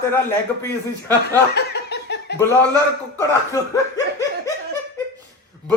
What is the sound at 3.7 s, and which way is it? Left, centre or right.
Laughter, centre.